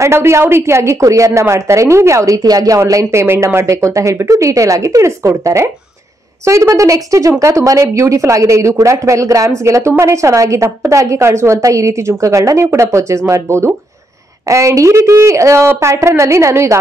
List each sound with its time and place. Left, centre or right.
0.0 s speech: right
2.8 s speech: right